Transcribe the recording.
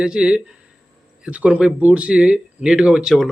చేసి ఎత్తుకొని పోయి బూడ్చి నీట్గా వచ్చేవాళ్ళు.